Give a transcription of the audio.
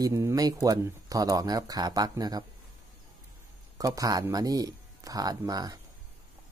ดินไม่ควรถอดออกนะครับ ขาปลั๊กนะครับ ก็ผ่านมานี่ผ่านมา